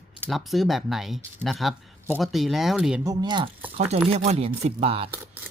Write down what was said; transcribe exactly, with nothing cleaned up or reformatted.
รับซื้อแบบไหนนะครับ ปกติแล้วเหรียญพวกเนี้ยเขาจะเรียกว่าเหรียญสิบ บาท